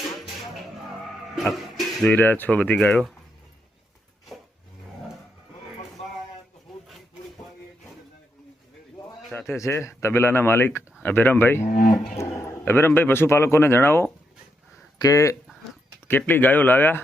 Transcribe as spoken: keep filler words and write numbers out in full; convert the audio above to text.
આપ જોઈ રહ્યા છો બધી ગાયો. સાથે છે તબેલાના માલિક અભિરામભાઈ. અભિરામભાઈ, પશુપાલકોને જણાવો કે કેટલી ગાયો લાવ્યા?